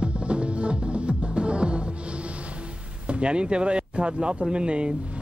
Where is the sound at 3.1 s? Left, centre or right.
Right.